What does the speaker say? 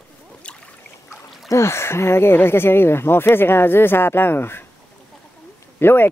Ah, ok, là, qu'est-ce qui arrive, là? Mon fils est rendu sur la planche. L'eau est